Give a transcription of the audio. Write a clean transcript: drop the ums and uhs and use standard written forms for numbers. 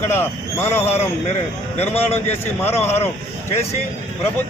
ఇక్కడ మానవహారం నిర్మాణం చేసి మానవహారం చేసి ప్రభుత్వ.